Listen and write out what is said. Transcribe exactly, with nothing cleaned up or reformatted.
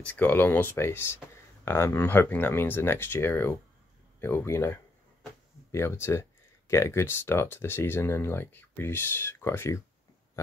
It's got a lot more space. Um, I'm hoping that means that next year it'll, it'll you know, be able to get a good start to the season and like produce quite a few.